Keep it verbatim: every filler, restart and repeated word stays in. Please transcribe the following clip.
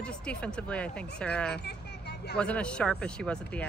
Just defensively, I think Sarah wasn't as sharp as she was at the end.